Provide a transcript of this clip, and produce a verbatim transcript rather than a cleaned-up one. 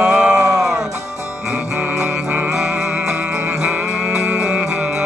Mm-hmm.